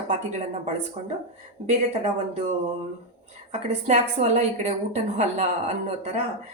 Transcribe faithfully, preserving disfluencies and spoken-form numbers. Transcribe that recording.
ಚಪಾತಿಗಳನ್ನು ಬಳಸ್ಕೊಂಡು ಬೇರೆ ಥರ ಒಂದು, ಆ ಕಡೆ ಸ್ನ್ಯಾಕ್ಸು ಅಲ್ಲ, ಈ ಕಡೆ ಊಟನೂ ಅಲ್ಲ ಅನ್ನೋ ಥರ.